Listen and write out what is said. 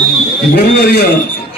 गुरुवर्य.